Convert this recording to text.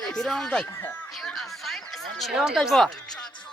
ફિર આમ થાય, આમ થાય.